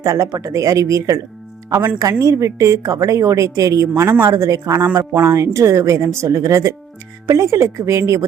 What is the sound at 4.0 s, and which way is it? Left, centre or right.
Speech, right.